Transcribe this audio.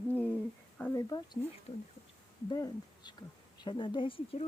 Ні, але бач, ніхто не хоче. Бендечка, ще на 10 років.